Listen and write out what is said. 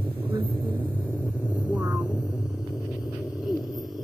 Crystal Swirl 8.